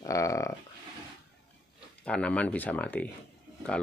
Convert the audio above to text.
tanaman bisa mati. Kalau